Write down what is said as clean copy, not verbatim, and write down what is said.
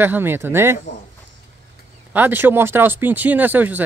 Ferramenta, né? É bom. Ah, deixa eu mostrar os pintinhos, né, seu José?